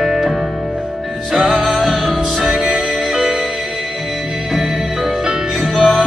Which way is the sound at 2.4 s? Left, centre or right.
Centre.